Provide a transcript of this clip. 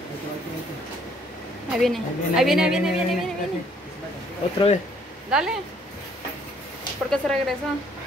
Ahí viene. Ahí viene, ahí viene, viene, viene, viene. Otra vez. Dale. Porque se regresó.